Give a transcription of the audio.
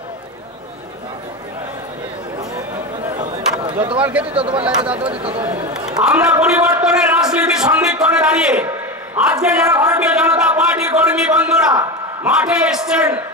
যতবার খেয়েছি ততবার লাইনে দাঁড়াতে পারছি ততবার। আমরা পরিবর্তনের রাজনীতি সন্ধিক্ষণে দাঁড়িয়ে আজকে যারা ভারতীয় জনতা পার্টির কর্মী বন্ধুরা মাঠে এসছেন।